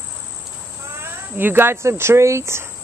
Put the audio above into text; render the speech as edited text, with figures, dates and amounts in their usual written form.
You got some treats?